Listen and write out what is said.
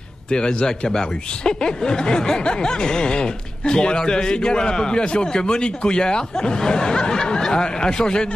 Teresa Cabarrus. Qui Bon, alors, je signale à la population que Monique Couillard a changé de